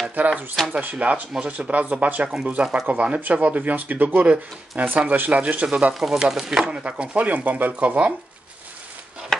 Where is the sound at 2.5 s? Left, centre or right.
Right.